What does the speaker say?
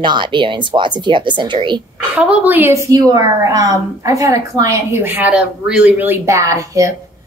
Not be doing squats if you have this injury? Probably if you are, I've had a client who had a really, really bad hip.